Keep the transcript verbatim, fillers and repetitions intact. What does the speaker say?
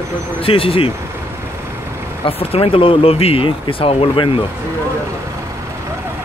Sí, sí, sí. Afortunadamente lo, lo vi que estaba volviendo.